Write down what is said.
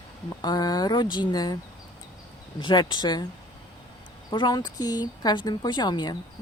rodziny, rzeczy, porządki w każdym poziomie.